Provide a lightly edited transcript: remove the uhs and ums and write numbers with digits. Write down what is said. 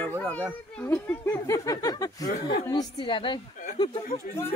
मिस्थि जादों।